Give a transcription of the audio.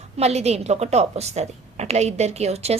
మళ్ళీ దీంట్లో ఒక టాప్ వస్తుంది. అట్లా ఇద్దరికి వచ్చే.